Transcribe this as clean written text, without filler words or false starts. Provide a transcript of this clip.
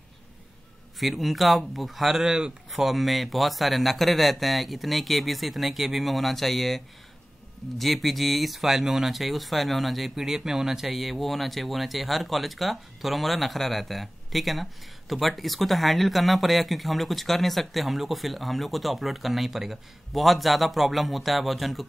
फिर उनका हर फॉर्म में बहुत सारे नखरे रहते हैं, इतने केबी से इतने केबी में होना चाहिए, जेपीजी इस फाइल में होना चाहिए, उस फाइल में होना चाहिए, पीडीएफ में होना चाहिए, वो होना चाहिए, वो होना चाहिए। हर कॉलेज का थोड़ा मोड़ा नखरा रहता है, ठीक है ना। तो बट इसको तो हैंडल करना पड़ेगा क्योंकि हम लोग कुछ कर नहीं सकते, हम लोग को तो अपलोड करना ही पड़ेगा। बहुत ज़्यादा प्रॉब्लम होता है, बहुत जन को।